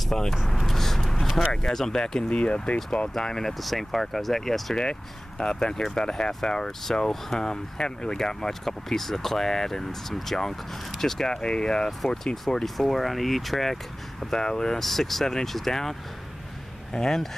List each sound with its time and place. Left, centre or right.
0.1 s speech: centre
0.6 s vehicle: centre
1.7 s speech: centre
2.2 s speech: left
3.2 s speech: centre
3.5 s speech: centre
5.4 s speech: left
11.4 s speech: left
12.6 s speech: centre
14.3 s speech: centre
14.8 s speech: centre